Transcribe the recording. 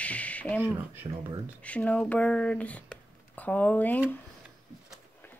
Chanel Birds. Chanel Birds Calling.